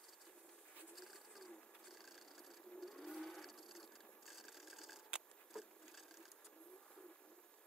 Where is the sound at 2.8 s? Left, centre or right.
Centre.